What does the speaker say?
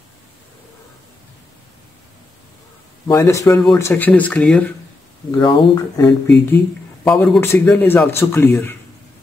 Minus 12 volt section is clear, ground and PG. Power good signal is also clear.